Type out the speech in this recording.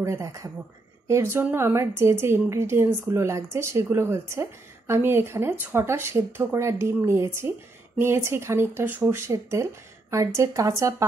করে দেখাবো। এর জন্য আমার যে যে ইনগ্রিডিয়েন্টসগুলো লাগছে সেগুলো হচ্ছে, আমি এখানে 6টা সেদ্ধ করা ডিম নিয়েছি খানিকটা সর্ষের তেল, আর যে কাঁচা